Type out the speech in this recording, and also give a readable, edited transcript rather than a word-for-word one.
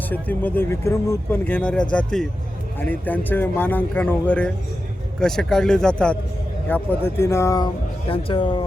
शेतीमध्ये विक्रमी उत्पन्न घेणाऱ्या जाती आणि त्यांचे मानांकन वगैरे कसे काढले जातात, या पद्धतीनं त्यांचं.